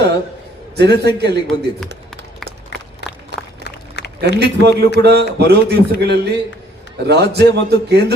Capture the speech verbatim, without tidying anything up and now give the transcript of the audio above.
ಜನಸಂಖ್ಯೆ ಅಲ್ಲಿಗೆ ಬಂದಿತ್ತು. ಖಂಡಿತವಾಗ್ಲೂ ಕೂಡ ಬರೋ ದಿವಸಗಳಲ್ಲಿ ರಾಜ್ಯ ಮತ್ತು ಕೇಂದ್ರ.